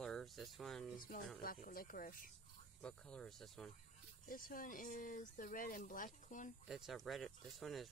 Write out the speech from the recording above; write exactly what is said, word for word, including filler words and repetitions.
This one, It smells black licorice. What color is this one? This one is the red and black one. It's a red. This one is.